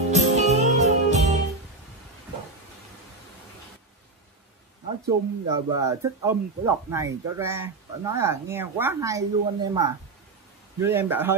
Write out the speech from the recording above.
Nói chung là về chất âm của lọc này cho ra phải nói là nghe quá hay luôn anh em à. Như em đã thấy.